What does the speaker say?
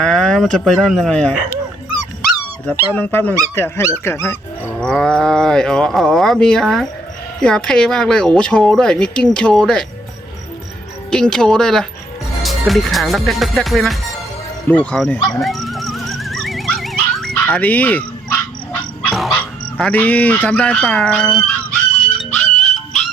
มันจะไปนั่นยังไงอ่ะ เดี๋ยวแป๊บนึงแป๊บนึงเดี๋ยวแกะให้เดี๋ยวแกะให้อ๋อ อ๋ออ๋อมีอ่ะอย่าเท่มากเลยโอ้โชว์ด้วย มีกิ้งโชว์ด้วย กิ้งโชว์ด้วยล่ะ กระดิกหางดักแดกดักแดกเลยนะ ลูกเขาเนี่ยนั่นแหละ อาดี อาดีจำได้เปล่า